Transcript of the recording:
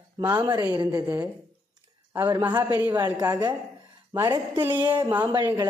மாமரம் இருந்தது. அவர் மகா பெரியவாளுக்காக மரத்திலேயே மாம்பழங்களை